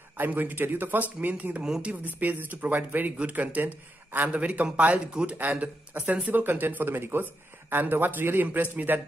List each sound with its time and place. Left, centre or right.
0.2 s a man's voice: right
1.6 s speech: centre
1.9 s a man's voice: right